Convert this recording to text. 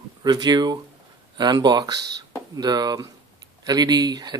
Review and unbox the LED.